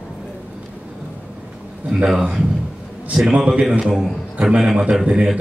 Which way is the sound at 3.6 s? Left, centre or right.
Centre.